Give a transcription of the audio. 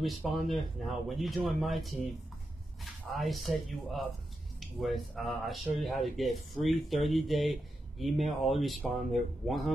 Responder. Now, when you join my team, I set you up with, I show you how to get free 30-day email autoresponder, 100.